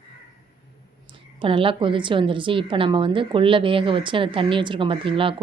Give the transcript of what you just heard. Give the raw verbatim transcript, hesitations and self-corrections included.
இப்போ நல்லா கொதித்து வந்துடுச்சு. இப்போ நம்ம வந்து கொள்ளை வேக வச்சு அந்த தண்ணி வச்சுருக்கோம் பார்த்தீங்களா?